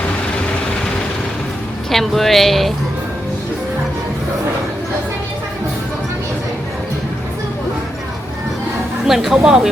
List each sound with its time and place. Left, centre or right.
1.9 s a woman's voice: centre
9.0 s a woman's voice: centre